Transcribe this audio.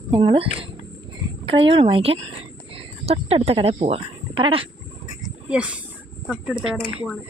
ഞങ്ങൾ ക്രയോൺ വാങ്ങിക്കാൻ തൊട്ടടുത്ത കടയിൽ പോവാം. പറയടാ. യെസ്, തൊട്ടടുത്ത കടയിൽ പോവാണ്.